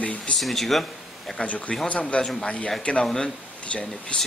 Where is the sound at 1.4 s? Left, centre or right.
Left.